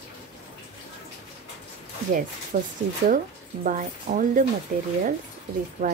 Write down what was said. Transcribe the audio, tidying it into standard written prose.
Yes, first is a buy all the materials required.